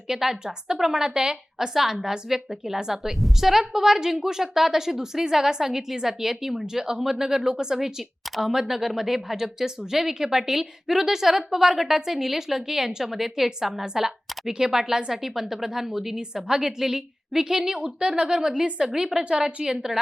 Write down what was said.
शक्यता जास्त प्रमाणात आहे असा अंदाज व्यक्त केला जातोय. शरद पवार जिंकू शकतात अशी दुसरी जागा सांगितली जाते ती म्हणजे अहमदनगर लोकसभेची. अहमदनगरमध्ये भाजपचे सुजय विखे पाटील विरुद्ध शरद पवार गटाचे निलेश लंके यांच्यामध्ये थेट सामना झाला. विखे पाटलांसाठी पंतप्रधान मोदींनी सभा घेतलेली. विखेंनी उत्तर नगरमधली सगळी प्रचाराची यंत्रणा.